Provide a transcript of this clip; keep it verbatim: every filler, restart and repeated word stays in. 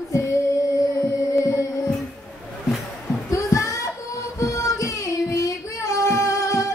Tuzakuvuga ibigwi.